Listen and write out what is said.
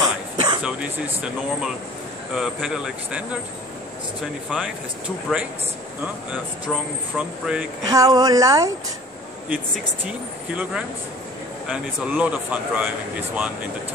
So this is the normal pedelec standard. It's 25, has two brakes, a strong front brake. How light? It's 16 kilograms, and it's a lot of fun driving this one in the